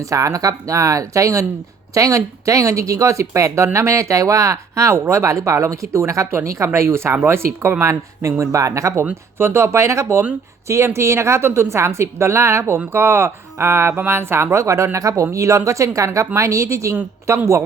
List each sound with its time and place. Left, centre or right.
0.1 s speech: right
6.7 s a woman's voice: right
8.3 s speech: right
9.4 s a woman's voice: right